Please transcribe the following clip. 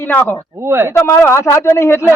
નાખો. ઉવે. એ તો મારો હાથ હાચો નહીં એટલે.